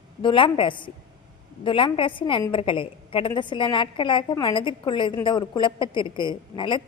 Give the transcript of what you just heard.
துலாம் ராசி. துலாம் ராசி நண்பர்களே, கடந்த சில நாட்களாக மனதிற்குள் இருந்த ஒரு குழப்பத்திற்கு நல்ல